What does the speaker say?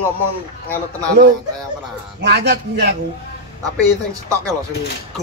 Ngomong ngono tenanan, sayang tenan. Ngajat nggih aku. Tapi sing stok lho sing.